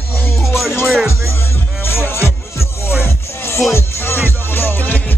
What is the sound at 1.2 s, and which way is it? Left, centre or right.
Music, left.